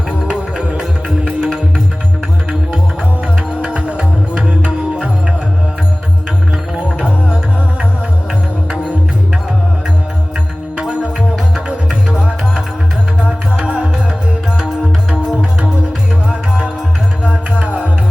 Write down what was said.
बोलती. मनमोहन मुरलीवाला, मनमोहन मुरलीवाला, मनमोहन मुरलीवाला, नंदाचा अलबेला, मनमोहन मुरलीवाला, नंदाचा.